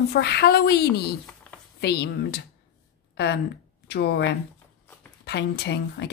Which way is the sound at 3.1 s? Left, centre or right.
Left.